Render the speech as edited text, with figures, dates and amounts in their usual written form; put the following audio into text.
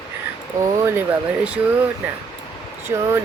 ওলে বাবা রে, শোনা শোনা।